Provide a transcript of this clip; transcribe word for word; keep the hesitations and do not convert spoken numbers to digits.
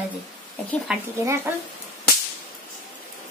দেখি ফাটি কিনা এখন।